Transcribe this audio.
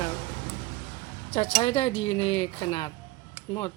จะใช้ได้ดีในขนาดหม้อ